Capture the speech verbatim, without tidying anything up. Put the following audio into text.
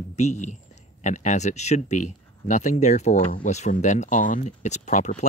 Be, and as it should be. Nothing therefore was from then on its proper place.